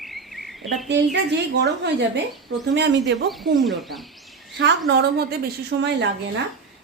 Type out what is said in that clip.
এবার তেলটা যেই গরম হয়ে যাবে, প্রথমে আমি দেব কুমড়োটা। শাক নরম হতে বেশি সময় লাগে না।